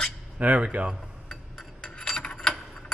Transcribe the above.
There we go.